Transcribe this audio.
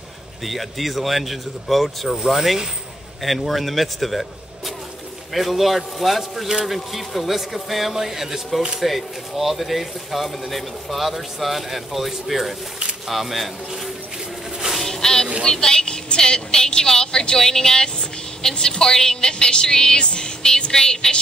The diesel engines of the boats are running, and we're in the midst of it. May the Lord bless, preserve, and keep the Liska family and this boat safe in all the days to come, in the name of the Father, Son, and Holy Spirit. Amen. We'd like to thank you all for joining us in supporting the fisheries, these great fisheries.